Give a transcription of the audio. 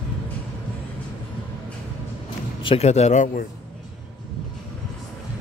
Check out that artwork.